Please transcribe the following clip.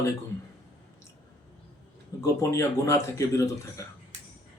আলাইকুম। গোপনীয় গুনাহ থেকে বিরত থাকা।